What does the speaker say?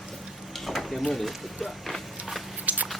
เดี๋ยวมือนี้